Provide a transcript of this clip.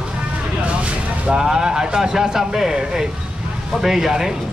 来，海大虾上尾，欸，我袂赢呢。